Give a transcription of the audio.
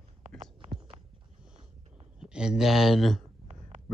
And then